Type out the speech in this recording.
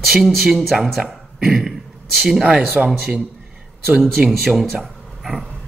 亲亲长长，亲爱双亲，尊敬兄长。